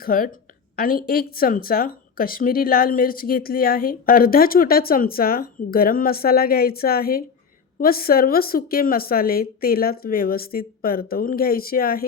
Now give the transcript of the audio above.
तिखट आणि 1 चमचा काश्मीरी लाल मिर्च घेतली आहे. अर्धा छोटा चमचा गरम मसाला घ्यायचा आहे व सर्व सुके मसाले तेलात व्यवस्थित परतवून घ्यायचे आहे.